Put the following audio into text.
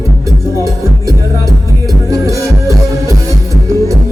ชอบถึงมีรับยิ้ม ดู